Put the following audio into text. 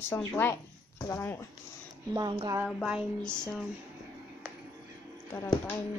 Some black, cause I don't. Mom gotta buy me some. Gotta buy me.